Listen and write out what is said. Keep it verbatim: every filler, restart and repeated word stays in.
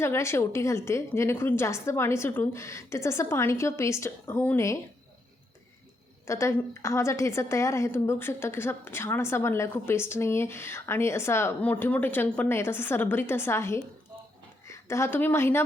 सगळ्या शेवटी घालते, जेणेकरून जास्त पाणी सुटून त्याचं असं पाणी किंवा पेस्ट होऊ नये. तर आता हा माझा ठेचा तयार आहे. तुम्ही बघू शकता कसा छान असा बनला आहे, खूप पेस्ट नाही आहे आणि असा मोठे मोठे चंक पण नाही आहेत, असा सरभरीत असा आहे. तर हा तुम्ही महिना.